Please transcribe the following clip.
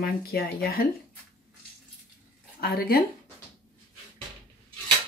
ማንኪያ ያህል አድርገን።